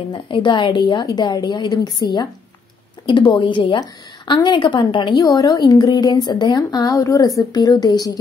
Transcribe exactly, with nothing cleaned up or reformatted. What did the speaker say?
ഇത് ആഡ് ചെയ്യുക, ഇത് ആഡ് ചെയ്യുക, ഇത് മിക്സ് ചെയ്യുക, ഇത് ബോയിൽ ചെയ്യുക, അങ്ങനെയൊക്കെ പറഞ്ഞിട്ടാണ് ഈ ഓരോ ഇൻഗ്രീഡിയൻസ് അദ്ദേഹം ആ ഒരു റെസിപ്പിയിൽ ഉദ്ദേശിക്കുന്ന.